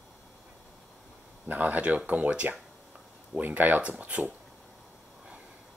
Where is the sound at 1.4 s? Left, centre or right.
Right.